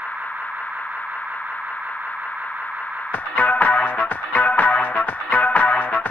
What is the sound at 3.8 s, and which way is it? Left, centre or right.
Music, left.